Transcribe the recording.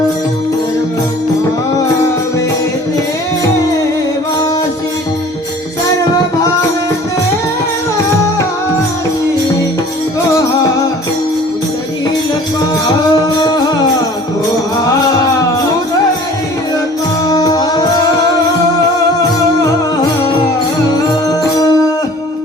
सर्व भावे देवासी, सर्व भावे देवासी, तो हा उतरील पार, तो हा उतरील पार.